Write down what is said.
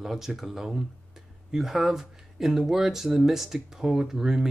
Logic alone. You have, in the words of the mystic poet Rumi.